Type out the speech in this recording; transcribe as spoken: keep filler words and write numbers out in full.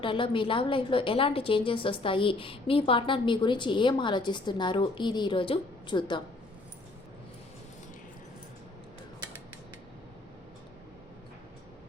మీ love లైఫ్లో ఎలాంటి changes వస్తాయి, మీ పార్ట్నర్ మీ గురించి ఏం ఆలోచిస్తున్నారు, ఇది ఈరోజు చూద్దాం.